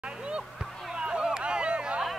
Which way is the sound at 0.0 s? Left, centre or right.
Centre.